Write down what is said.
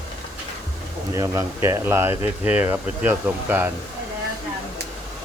นี่กำลังแกะลายเท่ๆครับไปเที่ยวสงกรานต์ ใช่แล้วอาจารย์